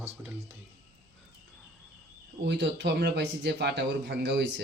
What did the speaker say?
Hospital থেকে? ওই তথ্য আমরা পাইছি যে পাটা ওর ভাঙ্গা হয়েছে।